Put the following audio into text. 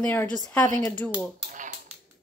They are just having a duel.